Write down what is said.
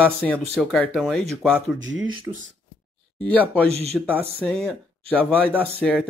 A senha do seu cartão aí de 4 dígitos. E após digitar a senha, já vai dar certo.